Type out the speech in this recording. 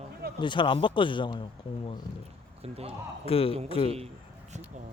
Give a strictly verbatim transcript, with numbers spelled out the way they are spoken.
근데 잘 안 바꿔주잖아요, 공무원들. 근데 그- 연고지 주- 어,